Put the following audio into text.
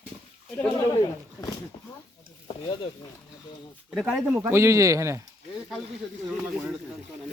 এটা কালি দেবো। ওই যে এখানে।